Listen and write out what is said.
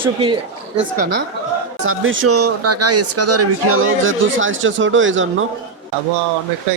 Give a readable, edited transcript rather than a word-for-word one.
কি এসকা না? 2600 টাকা এসকা দরে বিক্রি হলো, যেহেতু সাইজটা ছোট এই জন্য। আবহাওয়া অনেকটাই।